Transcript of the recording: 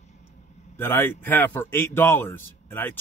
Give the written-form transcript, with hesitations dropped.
that I have for $8, and I